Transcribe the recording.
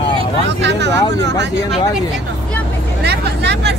Van siguiendo a alguien, van siguiendo a alguien. No es.